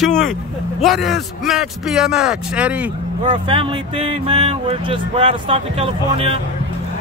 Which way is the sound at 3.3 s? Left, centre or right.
Right.